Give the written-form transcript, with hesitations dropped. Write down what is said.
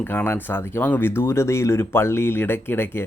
കാണാൻ സാധിക്കും. അങ്ങ് വിദൂരതയിൽ ഒരു പള്ളിയിൽ ഇടയ്ക്കിടയ്ക്ക്.